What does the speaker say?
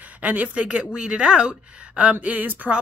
And if they get weeded out, it is probably